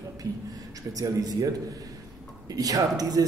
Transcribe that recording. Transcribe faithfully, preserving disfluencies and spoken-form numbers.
Therapie spezialisiert. Ich habe diese